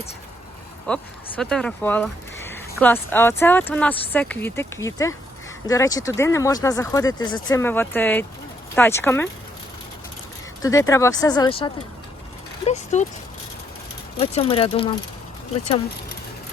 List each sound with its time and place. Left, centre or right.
0.9 s speech: centre
10.6 s speech: centre
14.2 s speech: centre